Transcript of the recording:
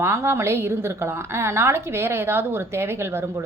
வாங்காமலே இருந்திருக்கலாம். நாளைக்கு வேறு ஏதாவது ஒரு தேவைகள் வரும்பொழுது.